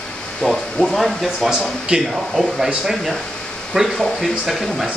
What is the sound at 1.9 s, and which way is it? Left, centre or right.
Speech, right.